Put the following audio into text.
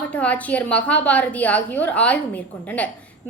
மாவட்ட ஆட்சியர் மகாபாரதி ஆகியோர் ஆய்வு மேற்கொண்டனர்.